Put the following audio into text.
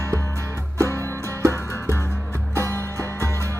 (no speech)